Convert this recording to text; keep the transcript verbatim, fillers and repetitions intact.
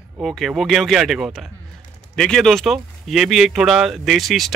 Okay, वो गेहूं के आटे का होता है। देखिए दोस्तों, ये भी एक थोड़ा देसी।